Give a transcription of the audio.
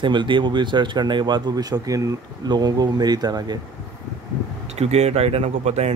से मिलती है, वो भी सर्च करने के बाद, वो भी शौकीन लोगों को मेरी तरह के, क्योंकि टाइटन आपको पता है।